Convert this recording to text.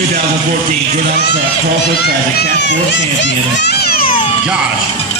2014 Gridiron Crossroads Classic Cat 4 champion, Josh.